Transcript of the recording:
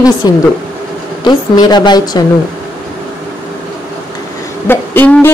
Sindhu. It is Mirabai Chanu. The Indian